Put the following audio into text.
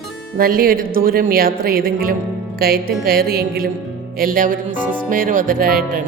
നല്ലൊരു ദൂരം യാത്ര ചെയ്തെങ്കിലും കയറ്റം കയറിയെങ്കിലും എല്ലാവരും സുസ്മേരവതരായിട്ടാണ്.